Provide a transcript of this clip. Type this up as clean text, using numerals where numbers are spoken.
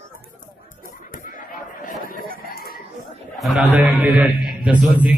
अंदाजा यहाँ के लिए जसवंत सिंह।